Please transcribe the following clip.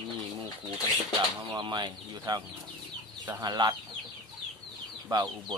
มีหมู่คู่เพิ่นติดตามเข้ามาใหม่อยู่ทาง สหรัฐ บ่าวอุบ